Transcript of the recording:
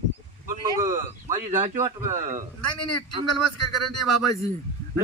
पण मग माझी जायची वाट. नाही नाही नाही, टिंगल मस्करी करत नाही बाबाजी.